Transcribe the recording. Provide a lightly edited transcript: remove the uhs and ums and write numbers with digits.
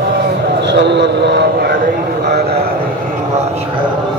صلى الله عليه وعلى آله وأصحابه.